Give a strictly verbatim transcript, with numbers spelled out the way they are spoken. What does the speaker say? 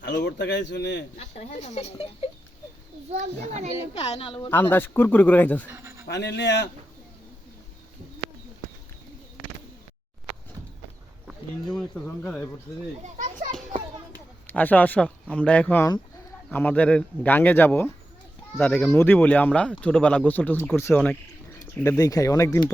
আলু ভর্তা খাইছো নে? আন্দাজ কুরকুরি করে খাইতেছে। পানি নিয়ে একটা জঙ্গল হয়ে পড়ছে রে। আসো আসো, আমরা এখন আমাদের গাঙে যাব, যাদেরকে নদী বলি আমরা। ছোটোবেলা গোসল টোসল করছে অনেক, এটা দেখাই অনেকদিন।